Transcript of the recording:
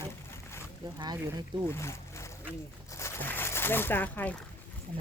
เดี๋ยวหาอยู่ในตู้นี่ แว่นตาใคร